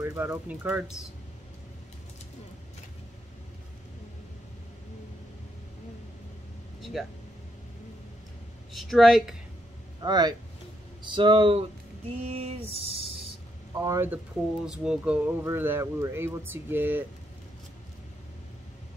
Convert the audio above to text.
Worried about opening cards. What you got? Strike. Alright. So these are the pulls we'll go over that we were able to get.